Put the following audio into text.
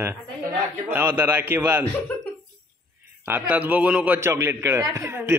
आता हे राखी. थांब आता, राखी बांध. आताच बघू नको चॉकलेट कडे. राखी बांध.